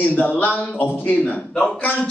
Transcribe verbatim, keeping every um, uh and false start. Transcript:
In the land of Canaan. Donc quand